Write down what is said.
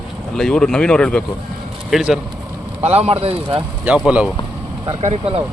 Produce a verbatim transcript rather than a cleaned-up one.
ಅಲ್ಲ, ಇವರು ನವೀನ್ ಅವ್ರು ಹೇಳಬೇಕು. ಹೇಳಿ ಸರ್. ಪಲಾವ್ ಮಾಡ್ತಾ ಇದೀವಿ ಸರ್. ಯಾವ ಪಲಾವು? ತರಕಾರಿ ಪಲಾವ್.